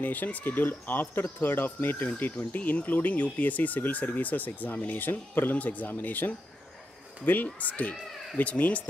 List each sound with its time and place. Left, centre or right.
0.0 s speech: left
7.5 s speech: left